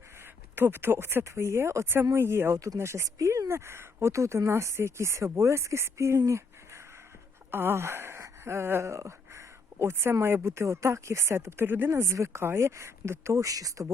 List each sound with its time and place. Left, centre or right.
0.5 s speech: right
7.5 s speech: right
11.9 s speech: right